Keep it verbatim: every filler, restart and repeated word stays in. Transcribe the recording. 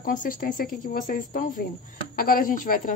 Consistência aqui que vocês estão vendo. Agora a gente vai